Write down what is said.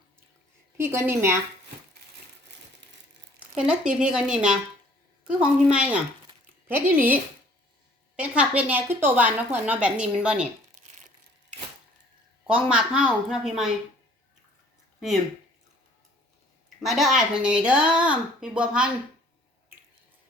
พี่ก็นี่แหม่ เป็นแล้วตีพี่ก็นี่แหม่ คือของพี่ใหม่น่ะเผ็ดอีหลี เป็นคักเป็นแหน่คือโตวานเนาะเพื่อนเนาะแบบนี้มันบ่เนี่ย ของหมักเฮาเนาะพี่ใหม่ นี่ มาเด้ออ้ายเพิ่นนี่เด้อพี่บัวพันธุ์